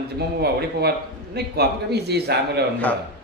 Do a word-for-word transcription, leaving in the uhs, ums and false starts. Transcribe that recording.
จะมาเว้านี่เพราะว่าในกรอบมันก็มีสี่สามกันแล้ว ครับ